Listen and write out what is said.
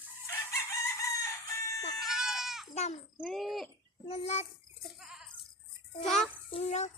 Dam.